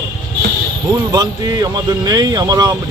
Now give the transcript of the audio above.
ভুল ভ্রান্তি আমাদের নেই। আমরা।